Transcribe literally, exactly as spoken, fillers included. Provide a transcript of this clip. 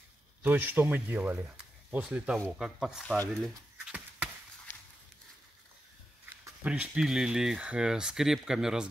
То есть, что мы делали? После того, как подставили, пришпилили их скрепками,